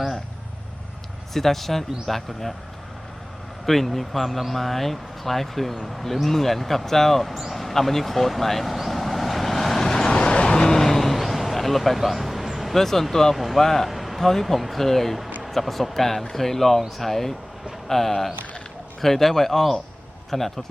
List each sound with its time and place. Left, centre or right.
1.3 s speech: centre
3.7 s speech: centre
7.5 s vehicle: centre
10.1 s vehicle: left; by 12.7 s centre
12.7 s a man's voice: centre
13.6 s a man's voice: centre
13.8 s a man's voice: centre